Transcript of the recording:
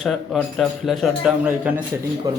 ওয়ারটা, flash ওয়ারটা আমরা এখানে setting করব।